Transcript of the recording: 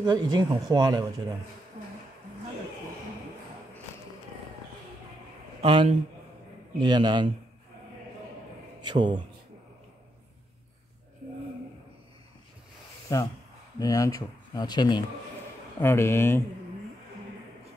这个已经很花了，我觉得。安连南楚，这样连安楚，然后签名，20。